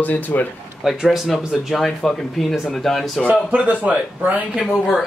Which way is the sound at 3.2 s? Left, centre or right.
Right.